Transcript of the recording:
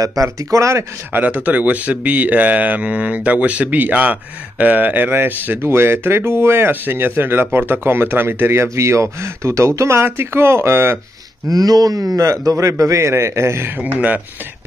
Particolare, adattatore USB da USB a RS232, assegnazione della porta COM tramite riavvio tutto automatico. Non dovrebbe avere un